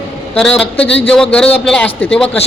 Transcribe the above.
तर रक्ताची जेव्हा गरज आपल्याला असते तेव्हा कशा